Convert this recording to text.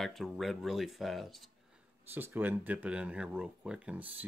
Back to red really fast. Let's just go ahead and dip it in here real quick and see.